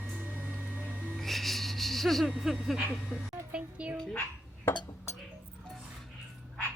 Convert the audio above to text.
Thank you.